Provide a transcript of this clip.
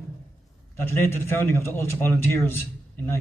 That led to the founding of the Ulster Volunteers in